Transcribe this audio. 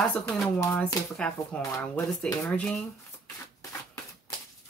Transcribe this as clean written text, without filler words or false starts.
That's the Queen of Wands here for Capricorn. What is the energy?